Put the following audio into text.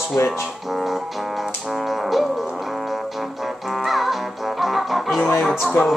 Switch. Anyway, let's go.